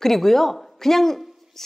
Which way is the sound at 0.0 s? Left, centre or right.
Centre.